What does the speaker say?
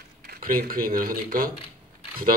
Crank-in을 하니까.